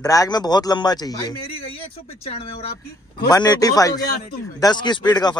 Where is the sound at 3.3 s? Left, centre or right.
Centre.